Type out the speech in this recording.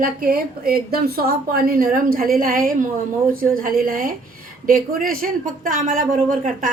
Cake एकदम soft आणि नरम झालेला आहे, मऊ झालेला आहे. डेकोरेशन फक्त आम्हाला बरोबर करता.